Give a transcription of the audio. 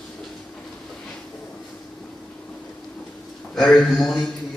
Very good morning to you.